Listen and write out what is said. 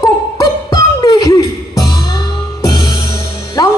国国邦离去。人。